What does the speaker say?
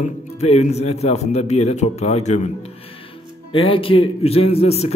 Ve evinizin etrafında bir yere toprağa gömün. Eğer ki üzerinizde sıkı